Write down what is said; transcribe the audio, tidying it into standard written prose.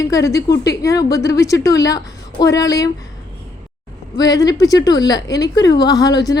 കരുതി കൂട്ടി ഞാൻ ഉപദ്രവിച്ചിട്ടുമില്ല, ഒരാളെയും വേദനിപ്പിച്ചിട്ടുമില്ല. എനിക്കൊരു വിവാഹാലോചന.